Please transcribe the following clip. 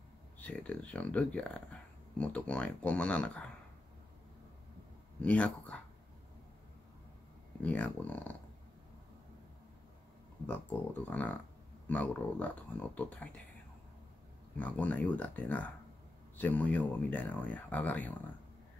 製鉄所の時は、もっとこない、コンマ7か。200か。200のバックホーとかな、マグローダーとか乗っとったみたいやけど。まあこんなん言うだってな、専門用語みたいなもんや、わからへんわな。